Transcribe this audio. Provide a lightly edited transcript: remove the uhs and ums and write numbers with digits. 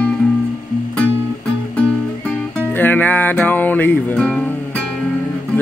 And I don't even.